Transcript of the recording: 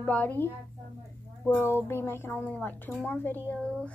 Everybody, we'll be making only like 2 more videos.